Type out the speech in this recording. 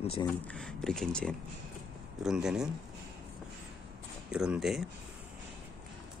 이제 이렇게 이제 이런 데는 이런데.